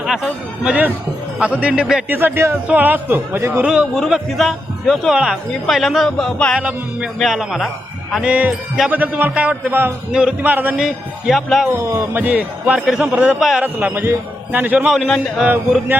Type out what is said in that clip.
असं म्हणजे असं दिंडी भेटीचा सोहळा असतो, म्हणजे गुरुभक्तीचा जो सोहळा मी पहिल्यांदा पाहायला मिळाला मला. आणि त्याबद्दल तुम्हाला काय वाटतं बा? निवृत्ती महाराजांनी ही आपला म्हणजे वारकरी संप्रदायाचा पाया रचला, म्हणजे ज्ञानेश्वर माऊलींना गुरुज्ञान.